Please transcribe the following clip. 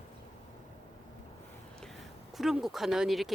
구름국화는 이렇게